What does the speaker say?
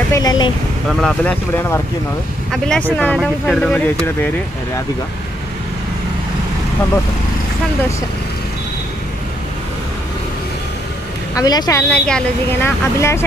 കുഴപ്പമില്ലല്ലേ? അപ്പോൾ നമ്മൾ അഭിലാഷ് ഇവിടെയാണ് വർക്ക് ചെയ്യുന്നത്. അഭിലാഷ് എന്നാണ് ഗിഫ്റ്റ് എടുക്കുന്ന ചേച്ചിയുടെ പേര് രാധിക. സന്തോഷം. സന്തോഷം. അഭിലാഷ് ആരെന്നായിരിക്കും ആലോചിക്കണ. അഭിലാഷ്.